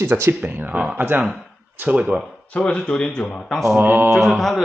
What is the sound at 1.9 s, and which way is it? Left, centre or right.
Speech, right.